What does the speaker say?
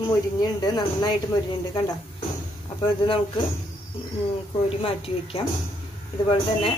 മൊരിഞ്ഞുണ്ട്, നന്നായിട്ട് മൊരിഞ്ഞുണ്ട് കണ്ടോ. അപ്പോൾ ഇത് നമുക്ക് കോരി മാറ്റി വയ്ക്കാം. ഇതുപോലെ തന്നെ.